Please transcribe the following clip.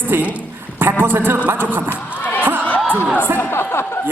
캐스팅 100% 만족한다. 하나, 둘, 셋.